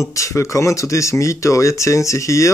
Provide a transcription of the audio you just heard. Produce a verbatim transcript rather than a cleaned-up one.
Und willkommen zu diesem Video. Jetzt sehen Sie hier.